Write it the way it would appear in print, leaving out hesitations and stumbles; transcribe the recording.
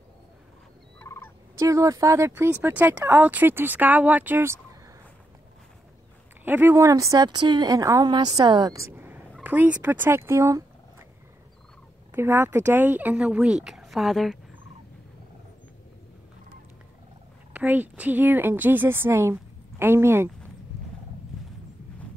Dear Lord Father, please protect all Truther Skywatchers, everyone I'm sub to, and all my subs. Please protect them throughout the day and the week, Father. Pray to you in Jesus' name. Amen.